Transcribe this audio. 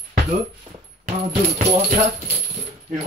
2, 1, 2, 3, 4. Et je